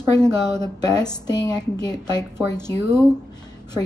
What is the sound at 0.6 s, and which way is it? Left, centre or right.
A woman's voice, centre.